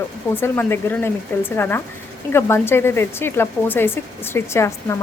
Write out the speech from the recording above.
పూసలు మన దగ్గర ఉన్నాయి మీకు తెలుసు కదా. ఇంకా బంచ్ అయితే తెచ్చి ఇట్లా పూసేసి స్టిచ్ చేస్తున్నాం.